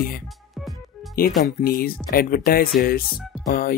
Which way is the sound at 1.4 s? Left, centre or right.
Left.